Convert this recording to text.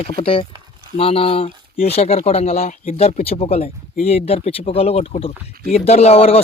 లేకపోతే మన యువశేఖర్ కొడంగల ఇద్దరు పిచ్చి పుక్కలే. ఈ ఇద్దరు పిచ్చి పుక్కలు కొట్టుకుంటారు. ఈ ఇద్దరులో ఎవరికి.